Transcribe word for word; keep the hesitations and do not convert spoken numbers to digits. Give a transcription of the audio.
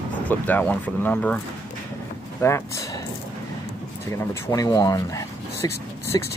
Flip that one for the number. That. Ticket number twenty-one. Six, sixteen.